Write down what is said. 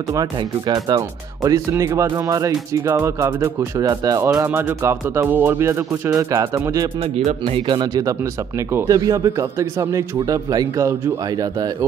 तुम्हारा thank you कहता हूँ। और ये सुनने के बाद हमारा इचिकावा काफी ज़्यादा खुश हो जाता है और हमारा जो काफ्ता होता है वो और भी ज़्यादा खुश हो जाता है, कहता है मुझे अपना गिव अप नहीं करना चाहिए था अपने सपने को। तभी यहाँ पे काफ्ता के सामने एक छोटा फ्लाइंग काजू आ जाता है।